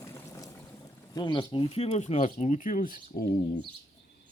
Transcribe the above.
Що в нас вийшло? У нас вийшло. Оу.